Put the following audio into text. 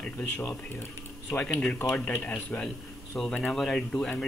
It will show up here. So I can record that as well. So whenever I do emit